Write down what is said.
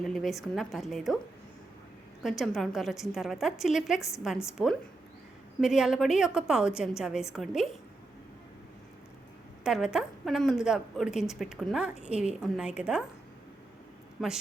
వెల్లుల్లి వేసుకున్నా పర్లేదు. కొంచెం బ్రౌన్ కలర్ వచ్చిన తర్వాత chilli flakes 1 spoon, మిరియాల పొడి ఒక పావు చెంచా వేసుకోండి. తర్వాత మనం ముందుగా ఉడికించి పెట్టుకున్న ఇవి ఉన్నాయి కదా.